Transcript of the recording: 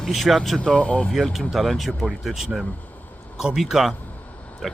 I świadczy to o wielkim talencie politycznym komika,